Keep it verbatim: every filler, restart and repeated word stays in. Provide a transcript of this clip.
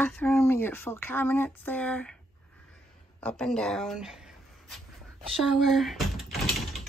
Bathroom, you get full cabinets there, up and down, shower.